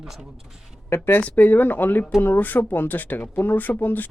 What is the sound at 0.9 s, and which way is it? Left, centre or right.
Speech, left.